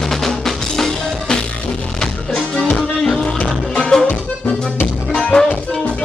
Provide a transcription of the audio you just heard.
Estuve llorando.